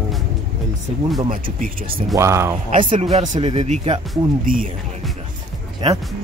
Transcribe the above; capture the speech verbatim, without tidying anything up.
El segundo Machu Picchu. Este lugar. Wow. A este lugar se le dedica un día en realidad, ¿ya?